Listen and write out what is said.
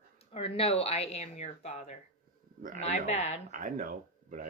Or no, I am your father. My bad. I know, but I